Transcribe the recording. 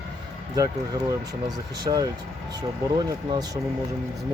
Дякую героям, що нас захищають, що боронять нас, що ми можемо.